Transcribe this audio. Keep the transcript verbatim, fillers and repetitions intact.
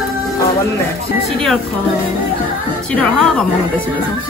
아, 맞네. 시리얼 컵. 시리얼 하나도 안 먹는데 집에서.